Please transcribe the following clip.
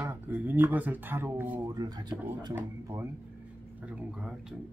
그 유니버설 타로를 가지고 좀 한번 여러분과 좀.